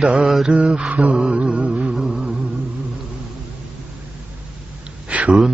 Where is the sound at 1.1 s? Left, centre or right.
Centre.